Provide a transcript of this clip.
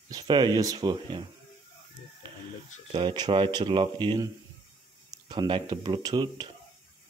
It's very useful here. Okay, I try to log in, connect the Bluetooth.